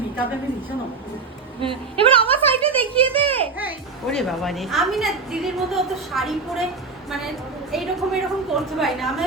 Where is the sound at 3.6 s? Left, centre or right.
Centre.